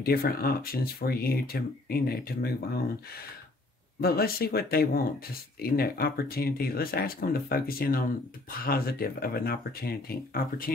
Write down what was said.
Different options for you to move on. But let's see what they want to, opportunity. Let's ask them to focus in on the positive of an opportunity.